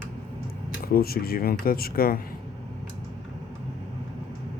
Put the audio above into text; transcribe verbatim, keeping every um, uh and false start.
Kluczyk dziewiąteczka.